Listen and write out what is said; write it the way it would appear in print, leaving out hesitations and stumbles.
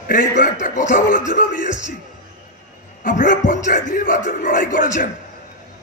এই কয়েকটা কথা বলার জন্য আমি এসেছি। আপনারা পঞ্চায়েত নির্বাচনে লড়াই করেছেন।